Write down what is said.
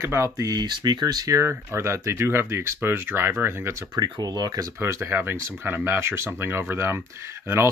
About the speakers here are that they do have the exposed driver. I think that's a pretty cool look as opposed to having some kind of mesh or something over them. And then